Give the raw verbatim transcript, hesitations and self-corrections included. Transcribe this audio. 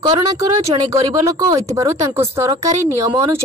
କରୁଣାକର ଜଣେ ଗରିବ ଲୋକ ହୋଇଥିବାରୁ ତାଙ୍କୁ ସରକାରୀ ନିୟମ ଅନୁଯାୟୀ।